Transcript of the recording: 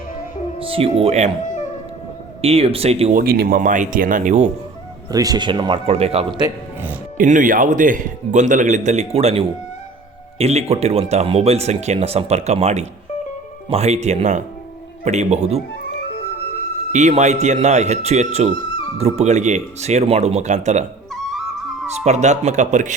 .com ಈ ವೆಬ್ಸೈಟಿಗೆ ಹೋಗಿ ನಿಮ್ಮ ಮಾಹಿತಿಯನ್ನು ನೀವು ರಿಜಿಸ್ಟ್ರೇಷನ್ ಮಾಡ್ಕೊಳ್ಬೇಕಾಗುತ್ತೆ. ಇನ್ನು ಯಾವುದೇ ಗೊಂದಲಗಳಿದ್ದಲ್ಲಿ ಕೂಡ ನೀವು ಇಲ್ಲಿ ಕೊಟ್ಟಿರುವಂಥ ಮೊಬೈಲ್ ಸಂಖ್ಯೆಯನ್ನು ಸಂಪರ್ಕ ಮಾಡಿ ಮಾಹಿತಿಯನ್ನು ಪಡೆಯಬಹುದು. ಈ ಮಾಹಿತಿಯನ್ನು ಹೆಚ್ಚು ಹೆಚ್ಚು ಗ್ರೂಪ್ಗಳಿಗೆ ಶೇರ್ ಮಾಡುವ ಮುಖಾಂತರ ಸ್ಪರ್ಧಾತ್ಮಕ ಪರೀಕ್ಷೆ.